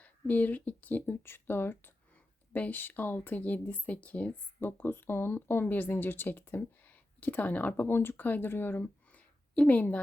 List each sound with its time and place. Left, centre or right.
0.0 s speech: left
1.2 s speech: left
4.6 s speech: left
8.8 s a sound: left